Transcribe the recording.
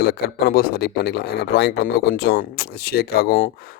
இதில் கட் பண்ணும்போது சரி பண்ணிக்கலாம். ஏன்னா ட்ராயிங் பண்ணும்போது கொஞ்சம் ஷேக் ஆகும்.